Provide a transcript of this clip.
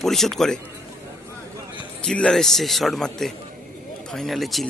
পরিশোধ করে। চিল্লার এসছে শট মারতে ফাইনালে। চিল্লার।